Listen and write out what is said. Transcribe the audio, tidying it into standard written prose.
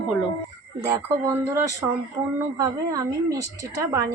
হলো। দেখো বন্ধুরা, সম্পূর্ণভাবে আমি মিষ্টিটা বানিয়ে।